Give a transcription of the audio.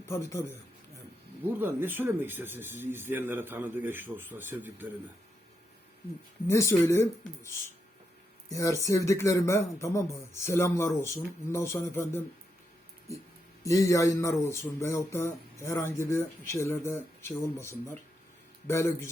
Tabii tabii. Burada ne söylemek istersiniz sizi izleyenlere, tanıdık eş dostlar, sevdiklerine? Ne söyleyeyim? Eğer sevdiklerime, tamam mı? Selamlar olsun. Bundan sonra efendim iyi yayınlar olsun veyahut da herhangi bir şeylerde şey olmasınlar. Böyle güzel.